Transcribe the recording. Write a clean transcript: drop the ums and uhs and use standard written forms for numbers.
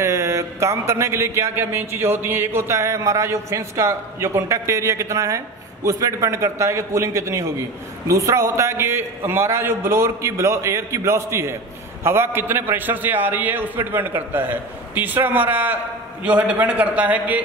काम करने के लिए क्या क्या मेन चीज़ें होती हैं। एक होता है हमारा जो फिन्स का जो कॉन्टैक्ट एरिया कितना है, उस पर डिपेंड करता है कि कूलिंग कितनी होगी। दूसरा होता है कि हमारा जो ब्लोअर की एयर की वेलोसिटी है, हवा कितने प्रेशर से आ रही है, उस पर डिपेंड करता है। तीसरा हमारा जो है डिपेंड करता है कि।